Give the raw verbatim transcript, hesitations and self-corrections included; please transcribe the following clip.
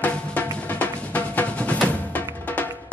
(no speech)